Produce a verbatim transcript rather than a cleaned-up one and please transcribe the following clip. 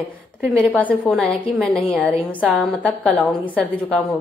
तो फिर मेरे पास में फ़ोन आया कि मैं नहीं आ रही हूँ, मतलब कल आऊँगी, सर्दी जुकाम हो।